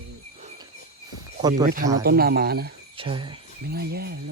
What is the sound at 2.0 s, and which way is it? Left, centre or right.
Speech, right.